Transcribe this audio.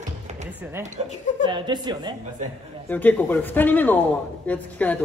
ですよね。いや、ですよね。すいません。でも結構これ2人目のやつ聞かないと。